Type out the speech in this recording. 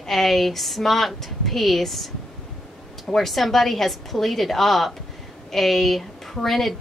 A smocked piece where somebody has pleated up a printed